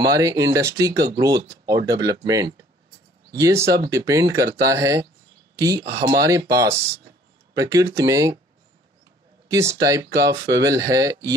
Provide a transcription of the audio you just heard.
हमारे इंडस्ट्री का ग्रोथ और डेवलपमेंट, ये सब डिपेंड करता है कि हमारे पास प्रकृति में किस टाइप का फ्यूल है।